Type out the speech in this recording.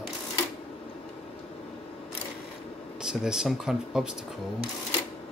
So there's some kind of obstacle.